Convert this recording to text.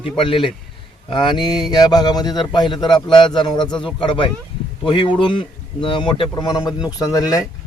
पडलेले आहेत आणि या भागामध्ये जर पाहिलं तर आपला जनावराचा जो कडबा आहे तोही उडून मोठ्या प्रमाणामध्ये नुकसान झालेलं आहे.